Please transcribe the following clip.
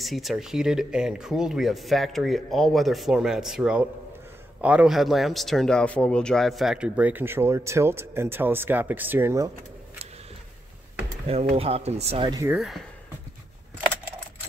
Seats are heated and cooled. We have factory all-weather floor mats throughout. Auto headlamps, turned off four-wheel drive, factory brake controller, tilt and telescopic steering wheel. And we'll hop inside here.